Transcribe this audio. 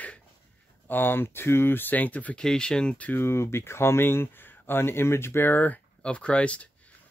To sanctification, to becoming an image bearer of Christ.